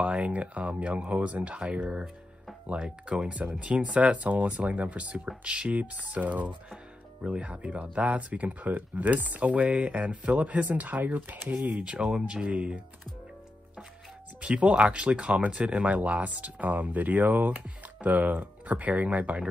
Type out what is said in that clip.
Buying Myungho's entire like Going 17 set. Someone was selling them for super cheap, so really happy about that. So we can put this away and fill up his entire page. OMG. People actually commented in my last video, the preparing my binder